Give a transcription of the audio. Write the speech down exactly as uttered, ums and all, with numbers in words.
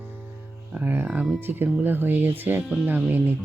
আর আমি চিকেনগুলো হয়ে গেছে, এখন নামিয়ে নিচ্ছি।